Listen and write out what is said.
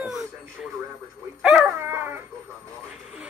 Shorter average wait time. Buy and book online.